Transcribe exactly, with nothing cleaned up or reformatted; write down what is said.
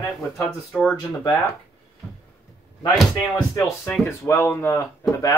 With tons of storage in the back. Nice stainless steel sink as well in the in the bathroom.